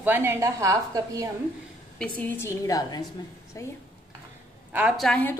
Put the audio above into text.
1.5 cup ही हम पिसी हुई चीनी डाल रहे हैं इसमें, सही है। आप चाहें।